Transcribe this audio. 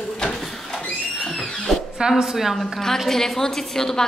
Sen nasıl uyandın kanka? Kanka telefon titriyordu bak.